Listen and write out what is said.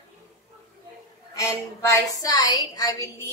And by side I will